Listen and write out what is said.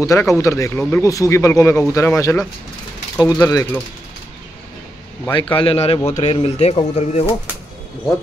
कबूतर है, कबूतर देख लो, बिल्कुल सूखी पलकों में कबूतर है माशाल्लाह। कबूतर देख लो भाई, काले अनारे बहुत रेयर मिलते हैं। कबूतर भी देखो बहुत।